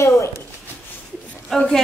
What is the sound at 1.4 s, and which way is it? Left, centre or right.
Speech, centre.